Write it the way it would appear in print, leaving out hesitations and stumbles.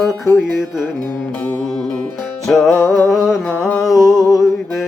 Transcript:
Kıydın bu cana oy.